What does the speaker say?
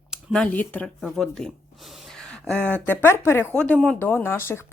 на літр води. Тепер переходимо до наших